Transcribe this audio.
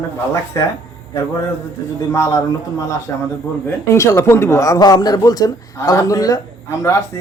অনেক ভালো লাগছে। এরপরে যদি মাল আর নতুন মাল আসে আমাদের বলবেন। ইনশাল্লাহ ফোন দিব। আপনারা বলছেন, আলহামদুলিল্লাহ। আমরা আসছি।